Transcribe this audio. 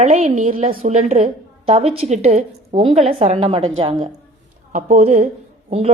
பிரளய நீர்ல சுழன்று தவிச்சுக்கிட்டு உங்களை சரணம் அடைஞ்சாங்க. அப்போது உங்களோட